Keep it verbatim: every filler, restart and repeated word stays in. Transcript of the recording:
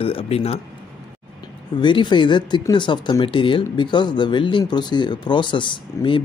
அப்படின்னா, verify the thickness of the material because the welding proce- process may.